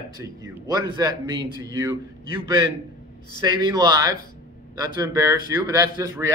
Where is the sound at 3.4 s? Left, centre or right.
Centre.